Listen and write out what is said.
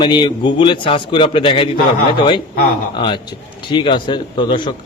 মানে গুগলে সার্চ করে আপনি দেখাই দিতে পারবেন, তাই তো ভাই? হ্যাঁ। আচ্ছা, ঠিক আছে। তো দর্শক।